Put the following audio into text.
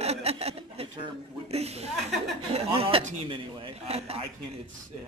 The term would be, but on our team anyway. I can't. It.